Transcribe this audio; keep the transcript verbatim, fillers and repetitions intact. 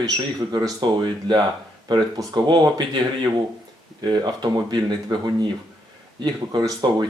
Що їх використовують для передпускового підігріву е, автомобільних двигунів, їх використовують.